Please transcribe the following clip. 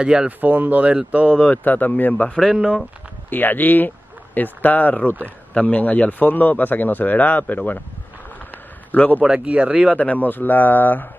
Allí al fondo del todo está también Bafresno y allí está Rute, también allí al fondo, pasa que no se verá, pero bueno. Luego por aquí arriba tenemos la